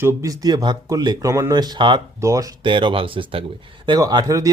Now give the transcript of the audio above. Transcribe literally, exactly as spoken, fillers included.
চব্বিশ দিয়ে ভাগ করলে ক্রমান্বয়ে সাত, দশ, তেরো ভাগশেষ থাকবে। দেখো, আঠেরো দিয়ে।